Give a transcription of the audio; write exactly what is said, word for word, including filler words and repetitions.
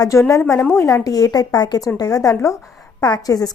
ఆ జొన్నలు మనము ఇలాంటి ఏ టైప్ ప్యాకెట్స్ ఉంటాయి కదా, దాంట్లో ప్యాక్ చేసేసుకో.